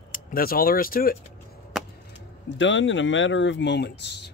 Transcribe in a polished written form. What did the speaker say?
That's all there is to it. Done in a matter of moments.